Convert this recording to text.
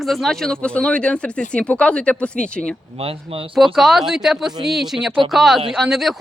Зазначено в постанові 1137. Показуйте посвідчення. Показуйте посвідчення, показуй, а не ви.